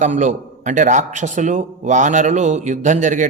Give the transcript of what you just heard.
అంటే రాక్షసులు వానరులు యుద్ధం జరిగే.